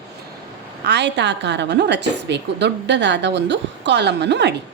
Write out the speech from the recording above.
ಆಯತಾಕಾರವನ್ನು ರಚಿಸಬೇಕು. ದೊಡ್ಡದಾದ ಒಂದು ಕಾಲಮನ್ನು ಮಾಡಿ.